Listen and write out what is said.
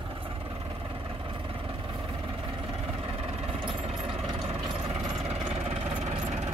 (no speech)